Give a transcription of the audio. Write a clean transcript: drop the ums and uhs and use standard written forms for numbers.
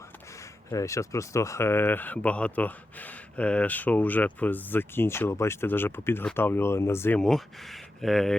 Зараз просто багато що вже закінчило, бачите, навіть попідготавлювали на зиму.